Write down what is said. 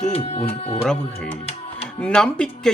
உன் உறவுகள். நம்பிக்கை.